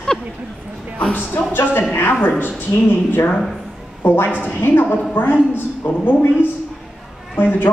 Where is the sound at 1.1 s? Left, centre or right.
Left.